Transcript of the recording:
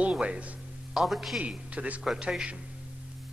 Always are the key to this quotation.